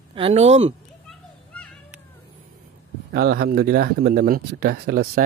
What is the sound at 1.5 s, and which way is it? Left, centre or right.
Music, centre.